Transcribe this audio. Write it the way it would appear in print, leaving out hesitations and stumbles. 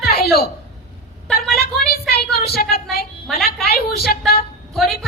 राहिलो तर मला कोणीच काही करू शकत नाही. मला काय होऊ शकतं? थोडीफार.